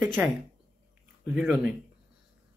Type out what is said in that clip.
Это чай зеленый.